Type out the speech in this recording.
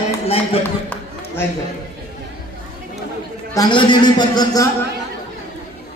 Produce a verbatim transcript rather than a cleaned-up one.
Line cut, line cut. चांगला निर्णय पंचांचा.